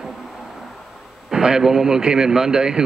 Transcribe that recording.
I had one woman who came in Monday who